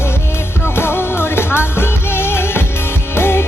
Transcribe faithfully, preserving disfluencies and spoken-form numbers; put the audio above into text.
প্রহর শান্তি নেই।